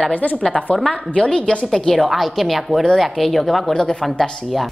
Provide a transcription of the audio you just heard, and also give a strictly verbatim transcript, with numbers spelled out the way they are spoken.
Través de su plataforma Yoli, Yo sí te quiero. Ay, que me acuerdo de aquello, que me acuerdo, qué fantasía.